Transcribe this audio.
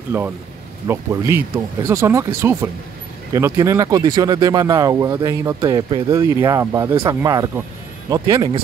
Los pueblitos, esos son los que sufren, que no tienen las condiciones de Managua, de Jinotepe, de Diriamba, de San Marcos, no tienen.